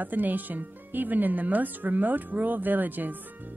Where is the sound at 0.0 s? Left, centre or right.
Right.